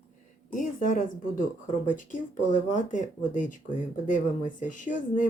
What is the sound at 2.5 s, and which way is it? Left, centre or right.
Speech, left.